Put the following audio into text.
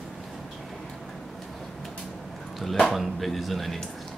The left one, there isn't any.